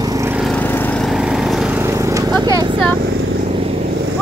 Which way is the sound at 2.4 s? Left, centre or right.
Centre.